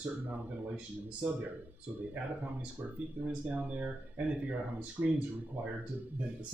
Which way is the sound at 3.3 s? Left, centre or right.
Right.